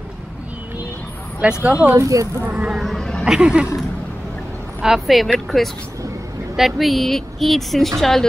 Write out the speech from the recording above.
Let's go home. Look at that. Our favorite crisps that we eat since childhood.